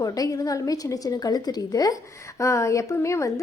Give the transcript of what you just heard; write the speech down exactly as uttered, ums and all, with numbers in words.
போட்டேன். இருந்தாலுமே சின்ன சின்ன கல் தெரியுது. எப்பவுமே வந்து.